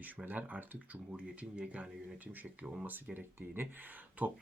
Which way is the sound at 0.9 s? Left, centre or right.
Right.